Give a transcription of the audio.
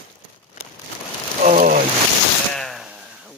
Oh, yeah.